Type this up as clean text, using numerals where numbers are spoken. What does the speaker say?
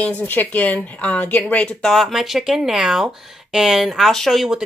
Beans and chicken, getting ready to thaw out my chicken now, and I'll show you what the